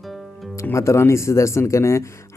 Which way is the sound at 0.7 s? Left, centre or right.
Left.